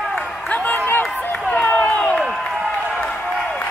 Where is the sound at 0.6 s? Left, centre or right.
Left.